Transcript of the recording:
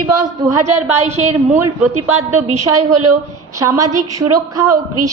দিবস 2022-এর মূল প্রতিপাদ্য বিষয় হল সামাজিক সুরক্ষা ও কৃষি।